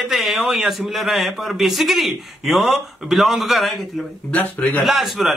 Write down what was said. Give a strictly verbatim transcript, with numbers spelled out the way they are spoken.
ते यो यहाँ सिमिलर हैं, पर बेसिकली यो बिलोंग कर रहे हैं कितने भाई? बिलासपुर। बिलासपुर।